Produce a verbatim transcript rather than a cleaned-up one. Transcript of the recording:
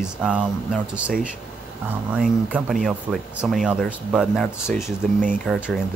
Um, Naruto Sage, um, in company of like so many others, but Naruto Sage is the main character in